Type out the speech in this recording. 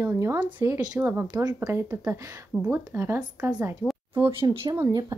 Нюансы и решила вам тоже про этот бот рассказать. В общем, чем он мне